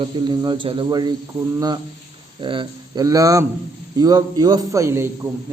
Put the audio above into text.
നിങ്ങൾ ചെലവഴിക്കുന്ന എല്ലാം യുവഫയിലേക്കും.